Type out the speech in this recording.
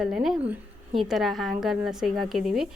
ಈ ಥರ ಹ್ಯಾಂಗರ್ನ ಸಿಗಾಕಿದ್ದೀವಿ.